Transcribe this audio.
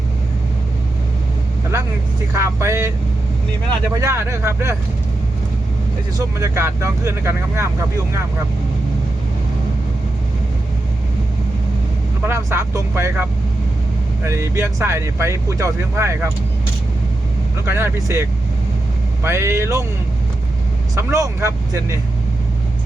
กำลังสิข้ามไปนี่แม่น้ำเจ้าพระยาเด้อครับเด้อ ไอ้สิส้มบรรยากาศตอนคืนแล้วกันงามๆครับพี่อมงามครับ พระราม3ตรงไปครับ ไอ้เบี้ยงซ้ายนี่ไปผู้เจ้าเสียงไพ่ครับ แล้วการจนาพิเศษก ไปลง สำโรงครับเส้นนี้